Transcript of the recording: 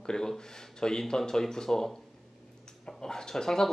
그리고 저희 인턴, 저희 부서, 저희 상사분.